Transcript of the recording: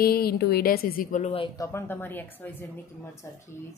Into A dash is equal Y, તો પણ તમારી એક્સ વાય ઝેડની કિંમત સરખી.